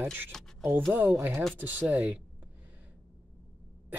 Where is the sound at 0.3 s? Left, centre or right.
Centre.